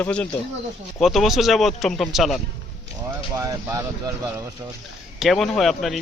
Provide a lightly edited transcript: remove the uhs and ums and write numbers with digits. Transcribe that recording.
পর্যন্ত কত বছর যাবত টমটম চালান? ওই প্রায় 12, 10-12 বছর। কেমন হয় আপনার?